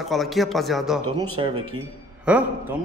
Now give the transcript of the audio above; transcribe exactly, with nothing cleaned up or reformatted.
Sacola aqui, rapaziada, ó. Então não serve aqui. Hã? Então.